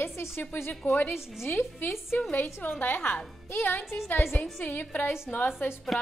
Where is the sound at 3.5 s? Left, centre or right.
Left.